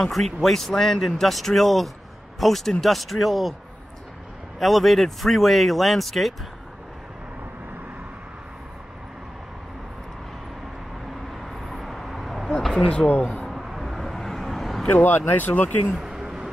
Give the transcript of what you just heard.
Concrete wasteland, industrial, post-industrial, elevated freeway landscape. But things will get a lot nicer looking.